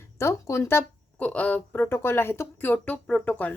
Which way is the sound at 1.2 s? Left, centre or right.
Centre.